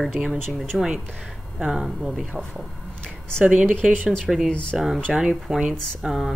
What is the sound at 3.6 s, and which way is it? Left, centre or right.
Speech, centre.